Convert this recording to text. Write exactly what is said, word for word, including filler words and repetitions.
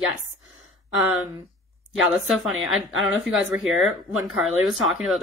Yes. Um, yeah, that's so funny. I, I don't know if you guys were here when Carly was talking about